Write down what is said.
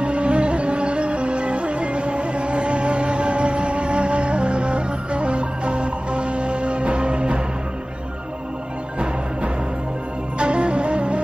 (no speech)